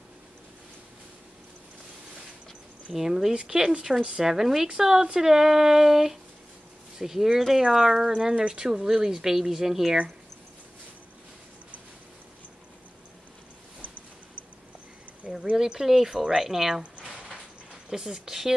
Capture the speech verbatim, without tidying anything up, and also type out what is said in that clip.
Emily's kittens turned seven weeks old today. So here they are, and then there's two of Lily's babies in here. They're really playful right now. This is Kill.